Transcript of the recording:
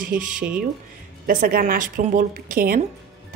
De recheio dessa ganache para um bolo pequeno.